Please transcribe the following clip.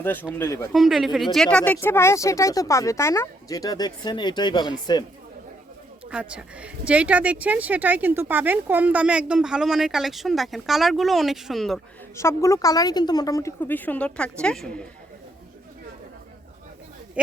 Home delivery. Home delivery, যেটা দেখছে ভাইয়া সেটাই তো পাবে, তাই না? যেটা দেখছেন এটাই পাবেন, সেম। আচ্ছা, যেইটা দেখছেন সেটাই কিন্তু পাবেন কম দামে, একদম ভালো মানের কালেকশন। দেখেন কালারগুলো অনেক সুন্দর, সবগুলো কালারই কিন্তু মোটামুটি খুবই সুন্দর থাকছে। খুবই সুন্দর।